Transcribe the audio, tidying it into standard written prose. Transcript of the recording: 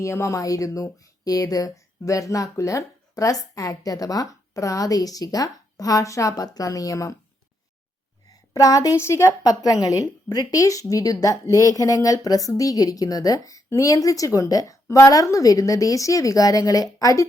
നിയമമായിരുന്നു ഏത്? Vernacular press act അഥവാ പ്രാദേശിക ഭാഷാപത്ര നിയമം. പ്രാദേശിക പത്രങ്ങളിൽ ബ്രിട്ടീഷ് വിരുദ്ധ ലേഖനങ്ങൾ പ്രസിദ്ധീകരിക്കുന്നത് നിയന്ത്രിച്ചുകൊണ്ട് വളർന്നുവരുന്ന ദേശീയ വികാരങ്ങളെ.